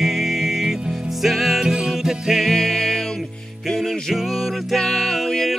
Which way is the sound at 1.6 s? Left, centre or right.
Centre.